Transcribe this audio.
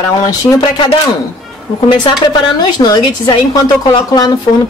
Um lanchinho pra cada um. Vou começar preparando os nuggets, aí enquanto eu coloco lá no forno.